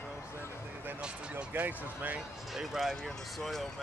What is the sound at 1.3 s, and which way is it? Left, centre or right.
Speech, right.